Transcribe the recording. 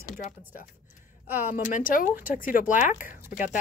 I'm dropping stuff. Memento Tuxedo Black. We got that.